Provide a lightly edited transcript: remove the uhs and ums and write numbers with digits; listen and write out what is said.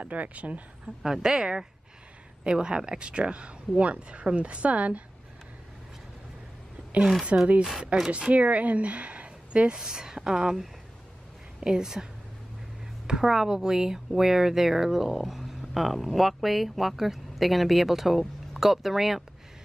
Direction out there, they will have extra warmth from the sun. And so these are just here, and this is probably where their little walkway, walker, they're going to be able to go up the ramp.